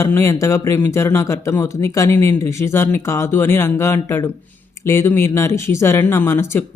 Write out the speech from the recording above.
ఎంతగా ప్రేమించారో నాకు అర్థమవుతుంది, కానీ నేను రిషి సార్ని కాదు అని రంగా అంటాడు. లేదు, మీరు నా రిషి సార్ అని నా మనసు చెప్తుంది.